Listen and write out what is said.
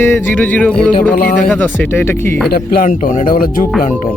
Zero zero গুঁড়ো গুঁড়ো কি দেখা যাচ্ছে? এটা এটা কি? এটা প্লান্টন, এটা বলে জু প্লান্টন।